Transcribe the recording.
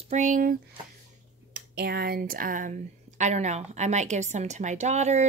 Spring. And I don't know, I might give some to my daughter.